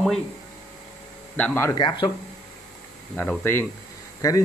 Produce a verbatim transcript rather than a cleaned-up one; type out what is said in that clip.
Mới đảm bảo được cái áp suất là đầu tiên. Cái thứ.